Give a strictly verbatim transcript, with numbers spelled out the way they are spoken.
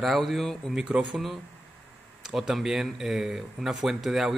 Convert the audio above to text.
Audio, un micrófono o también eh, una fuente de audio.